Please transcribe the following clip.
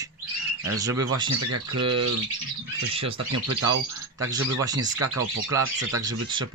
Żeby właśnie, tak jak ktoś się ostatnio pytał, tak żeby właśnie skakał po klatce, tak żeby trzepał.